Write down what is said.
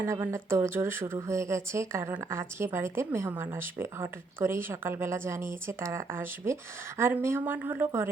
রান্নাবান্নার তোড়জোড় শুরু হয়ে গেছে, কারণ আজকে বাড়িতে মেহমান আসবে। হঠাৎ করেই সকালবেলা জানিয়েছে তারা আসবে। আর মেহমান হলো ঘরে।